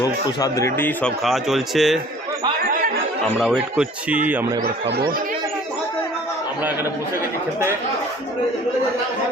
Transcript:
ভোগ প্রসাদ রেডি, সব খাওয়া চলছে। আমরা ওয়েট করছি, আমরা এবার খাবো। আমরা এখানে বসে গেছি খেতে।